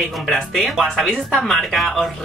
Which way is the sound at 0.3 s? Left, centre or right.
Centre.